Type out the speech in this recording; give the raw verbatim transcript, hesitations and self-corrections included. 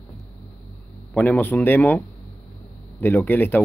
Ponemos un demo de lo que él está